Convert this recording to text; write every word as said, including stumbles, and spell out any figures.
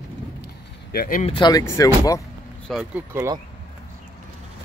Yeah, in metallic silver, so good colour.